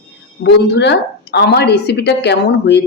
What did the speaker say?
বন্ধুরা, আমার রেসিপিটা কেমন হয়েছে?